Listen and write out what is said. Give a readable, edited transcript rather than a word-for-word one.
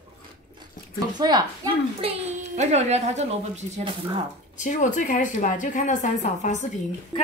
好吃呀！而且我觉得他这萝卜皮切的很好。其实我最开始吧，就看到三嫂发视频，看。